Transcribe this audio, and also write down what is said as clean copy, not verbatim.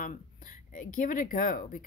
Give it a go.